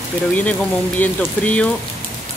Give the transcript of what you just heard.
Pero viene como un viento frío.